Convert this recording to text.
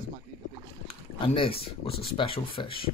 And this was a special fish.